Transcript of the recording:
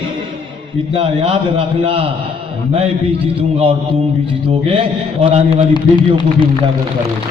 इतना याद रखना, मैं भी जीतूंगा और तुम भी जीतोगे और आने वाली पीढ़ियों को भी उजागर करोगे।